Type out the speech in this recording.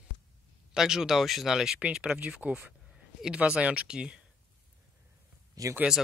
Także udało się znaleźć 5 prawdziwków i 2 zajączki. Dziękuję za